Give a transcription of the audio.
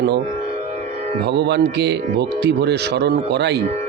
ভগবানকে ভক্তি ভরে স্মরণ করাই।